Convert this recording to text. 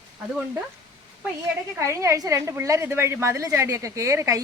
അതുകൊണ്ട് ഇപ്പൊ ഈ ഇടയ്ക്ക് കഴിഞ്ഞ ആഴ്ച രണ്ട് പിള്ളേർ ഇതുവഴി മതിൽ ചാടിയൊക്കെ കയറി കൈ.